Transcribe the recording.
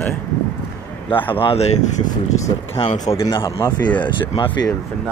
لاحظ هذا، شوف الجسر كامل فوق النهر، ما في في النهر.